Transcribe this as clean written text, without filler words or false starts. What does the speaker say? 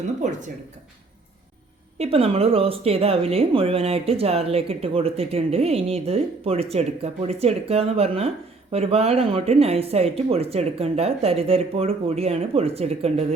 ഒന്ന് പൊടിച്ചെടുക്കാം. ഇപ്പം നമ്മൾ റോസ്റ്റ് ചെയ്ത അവിൽ മുഴുവനായിട്ട് ജാറിലേക്ക് ഇട്ട് കൊടുത്തിട്ടുണ്ട്. ഇനി ഇത് പൊടിച്ചെടുക്കുക. പൊടിച്ചെടുക്കുക എന്ന് പറഞ്ഞാൽ ഒരുപാട് അങ്ങോട്ട് നൈസായിട്ട് പൊടിച്ചെടുക്കണ്ട, തരിതരിപ്പോട് കൂടിയാണ് പൊടിച്ചെടുക്കേണ്ടത്.